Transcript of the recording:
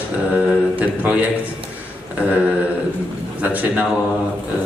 Ten projekt zaczynało.